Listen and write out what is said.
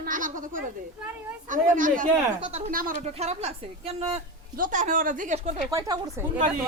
আমার কথা কইবে দে। এমনি কে? কথা শুনে আমার একটু খারাপ লাগছে, কেন জোতা ওরা জিজ্ঞেস করতে কয়টা উঠছে? কোন বাড়ি?